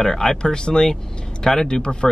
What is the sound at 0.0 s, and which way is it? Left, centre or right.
Speech, centre.